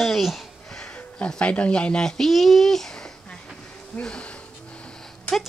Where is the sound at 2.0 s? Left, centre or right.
Centre.